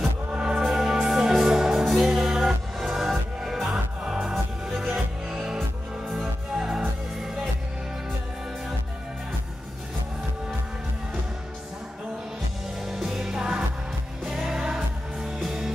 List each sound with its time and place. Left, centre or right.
0.3 s music: centre
0.6 s music: centre
12.8 s music: centre